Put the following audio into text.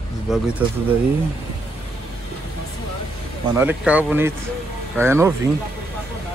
Os bagulho tá tudo aí. Mano, olha que carro bonito. O carro é novinho.